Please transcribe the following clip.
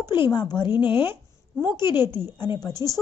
ટોપલીમાં ભરીને મૂકી દેતી અને પછી શું?